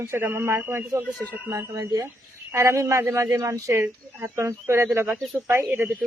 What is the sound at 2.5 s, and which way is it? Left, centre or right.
Speech, right.